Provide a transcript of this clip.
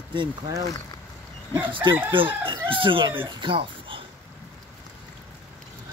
Thin cloud, you can still feel it. It's still gonna make you cough.